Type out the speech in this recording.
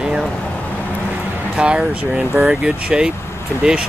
Down. Tires are in very good shape, condition.